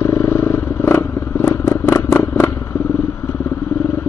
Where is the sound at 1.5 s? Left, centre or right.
Left.